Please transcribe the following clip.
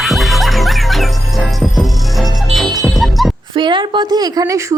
ফেরার পথে এখানে।